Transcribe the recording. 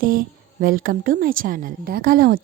Welcome to my channel. ఎండాకాలం.